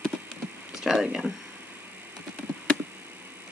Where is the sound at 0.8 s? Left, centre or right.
Centre.